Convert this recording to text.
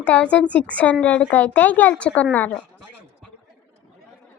1600కి అయితే గెలుచుకున్నారు.